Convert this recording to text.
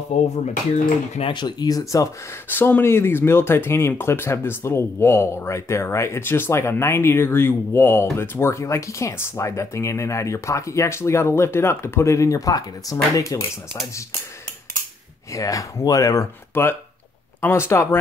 Over material, you can actually ease itself. So many of these milled titanium clips have this little wall right there, right? It's just like a 90-degree wall that's working. Like, you can't slide that thing in and out of your pocket. You actually got to lift it up to put it in your pocket. It's some ridiculousness. I just, yeah, whatever. But I'm gonna stop.